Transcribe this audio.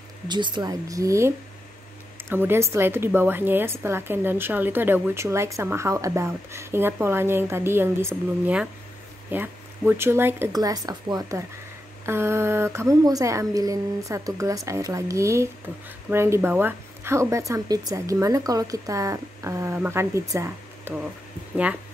Jus lagi. Kemudian setelah itu di bawahnya ya, setelah can dan shall itu ada would you like sama how about. Ingat polanya yang tadi, yang di sebelumnya ya. Would you like a glass of water? Kamu mau saya ambilin satu gelas air lagi? Tuh. Kemudian yang di bawah, how about some pizza? Gimana kalau kita makan pizza? Tuh, ya.